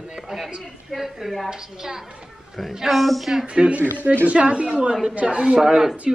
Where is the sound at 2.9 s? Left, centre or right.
Centre.